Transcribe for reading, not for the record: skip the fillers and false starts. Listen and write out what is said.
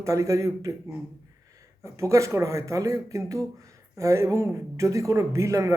তালিকা যদি প্রকাশ করা হয়, তাহলে কিন্তু এবং যদি কোনো বিল আনার।